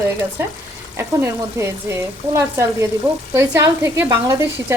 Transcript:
হয়ে গেছে। এখন এর মধ্যে যে পোলার চাল দিয়ে দিব। তো এই চাল থেকে বাংলাদেশি চাল।